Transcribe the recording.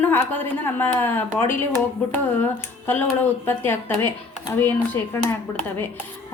ಹಾಕೋದ್ರಿಂದ ನಮ್ಮ ಬಾಡಿಲಿ ಹೋಗ್ಬಿಟ್ಟು ಕಲ್ಲುಗಳು ಉತ್ಪತ್ತಿ ಆಗ್ತವೆ, ಅವೇನು ಶೇಖರಣೆ ಆಗಿಬಿಡ್ತವೆ.